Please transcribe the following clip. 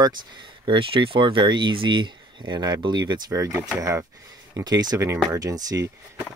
Works very straightforward, very easy, and I believe it's very good to have in case of an emergency.